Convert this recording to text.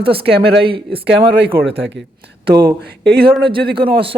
স্ক্যামাররাই করে থাকে। তো এই ধরনের যদি কোনো।